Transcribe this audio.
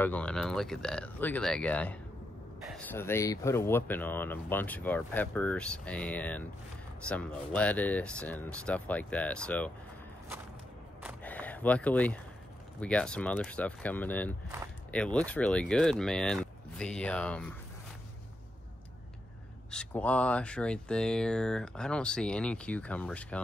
Struggling, and look at that. Look at that guy. So they put a whooping on a bunch of our peppers and some of the lettuce and stuff like that. So luckily we got some other stuff coming in. It looks really good, man. The squash right there. I don't see any cucumbers coming.